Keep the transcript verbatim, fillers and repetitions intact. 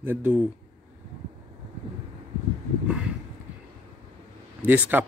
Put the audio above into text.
né, do desse capô.